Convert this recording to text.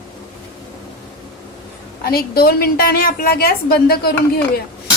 आणि 1-2 मिनिटांनी आपला गॅस बंद करून घेऊया.